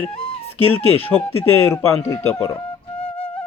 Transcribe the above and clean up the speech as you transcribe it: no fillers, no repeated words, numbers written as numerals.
স্কিলকে শক্তিতে রূপান্তরিত করো।